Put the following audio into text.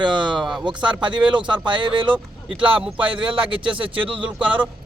ఒకసారి 10,000, ఒకసారి 15,000, ఇట్లా 35,000 దాకా ఇచ్చేసి చేతులు దులుపుకున్నారు.